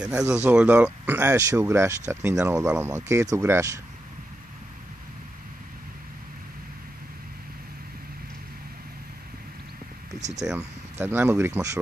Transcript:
Ez az oldal, első ugrás, tehát minden oldalon van két ugrás. Picit olyan, tehát nem ugrik most.